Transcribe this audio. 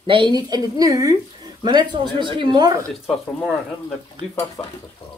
Nee, niet in het nu. Maar net zoals misschien morgen. Is het vast voor morgen? Dan heb ik nu vast afgesproken.